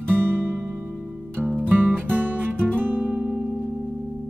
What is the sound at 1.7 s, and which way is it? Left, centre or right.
Music, right.